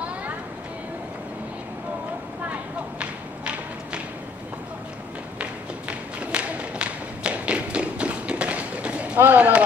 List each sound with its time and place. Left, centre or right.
2.4 s thump: centre
5.4 s a sound: centre
9.2 s speech: right